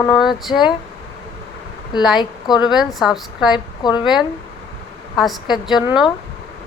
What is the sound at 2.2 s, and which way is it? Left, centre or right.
Speech, centre.